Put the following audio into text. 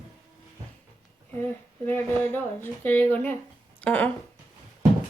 Hur gör du då? Så ska det gå ner. Ja.